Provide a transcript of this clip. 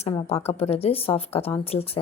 நம்ம பார்க்க போகிறது சாஃப்ட் கதான் சில்க்.